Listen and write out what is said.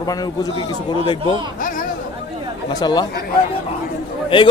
কোরবানির উপযোগী কিছু গরু দেখবো মাশাআল্লাহ। এই।